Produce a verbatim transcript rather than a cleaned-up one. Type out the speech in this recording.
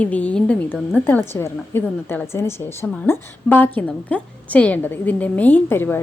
വീണ്ടും ഇതൊന്ന് തിളച്ച് വരണം. ഇതൊന്ന് തിളച്ചതിന് ശേഷമാണ് ബാക്കി നമുക്ക് ചെയ്യേണ്ടത്. ഇതിന്റെ മെയിൻ പരിപാടി.